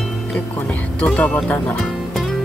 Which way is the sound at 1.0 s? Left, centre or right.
Left.